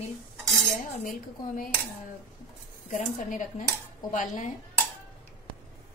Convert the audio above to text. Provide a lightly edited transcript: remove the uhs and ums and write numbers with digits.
Milk लिया है और मिल्क को हमें गर्म करने रखना है, उबालना है।